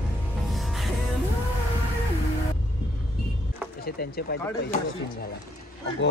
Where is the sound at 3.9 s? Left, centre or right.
Left.